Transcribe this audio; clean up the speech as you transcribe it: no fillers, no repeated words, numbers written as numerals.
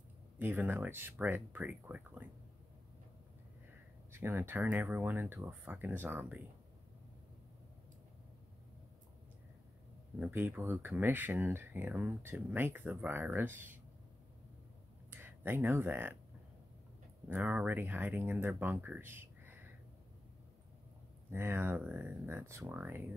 Even though it spread pretty quickly. It's going to turn everyone into a fucking zombie. And the people who commissioned him to make the virus, they know that. They're already hiding in their bunkers. Now, then, that's why.